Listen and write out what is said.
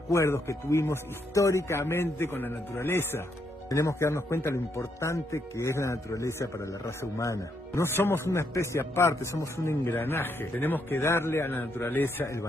Acuerdos que tuvimos históricamente con la naturaleza. Tenemos que darnos cuenta lo importante que es la naturaleza para la raza humana. No somos una especie aparte, somos un engranaje. Tenemos que darle a la naturaleza el